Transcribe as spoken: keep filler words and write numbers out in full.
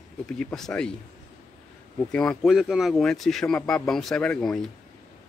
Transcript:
Eu pedi pra sair. Porque uma coisa que eu não aguento se chama babão sem vergonha.